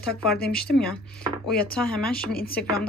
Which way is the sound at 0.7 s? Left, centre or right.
Centre.